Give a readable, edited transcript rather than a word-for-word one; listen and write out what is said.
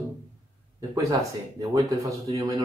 Después hace de vuelta el fa sostenido menor.